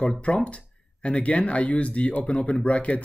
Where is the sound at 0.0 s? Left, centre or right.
Centre.